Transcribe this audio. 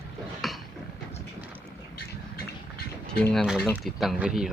ทีมงานกำลังติดตั้งเวที